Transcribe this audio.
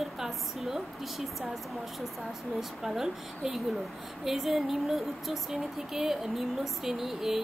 কাজ ছিল কৃষি চাষ, মৎস্য চাষ, মেষ পালন, এইগুলো। এই যে নিম্ন উচ্চ শ্রেণী থেকে নিম্ন শ্রেণী, এই।